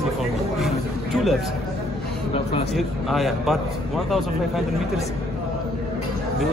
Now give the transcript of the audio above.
For me. Two laps. That fast. Yeah, but 1,500 meters.